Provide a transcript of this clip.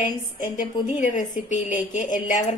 Friends, എന്റെ പുതിയൊരു റെസിപ്പിയിലേക്ക് എല്ലാവർക്കും.